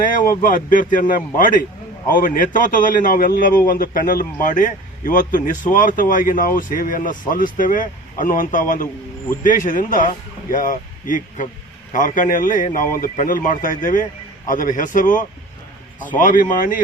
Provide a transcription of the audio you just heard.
ಒಬ್ಬ ಅಭ್ಯರ್ಥಿಯನ್ನ ಮಾಡಿ ಅವರ ನೇತೃತ್ವದಲ್ಲಿ ನಾವೆಲ್ಲರೂ ಒಂದು ಪ್ಯಾನೆಲ್ ಮಾಡಿ ಇವತ್ತು ನಿಸ್ವಾರ್ಥವಾಗಿ ನಾವು ಸೇವೆಯನ್ನು ಸಲ್ಲಿಸ್ತೇವೆ ಅನ್ನುವಂಥ ಒಂದು ಉದ್ದೇಶದಿಂದ ಈ ಕಾರ್ಖಾನೆಯಲ್ಲಿ ನಾವೊಂದು ಪೆನಲ್ ಮಾಡ್ತಾ ಇದ್ದೇವೆ. ಅದರ ಹೆಸರು ಸ್ವಾಭಿಮಾನಿ.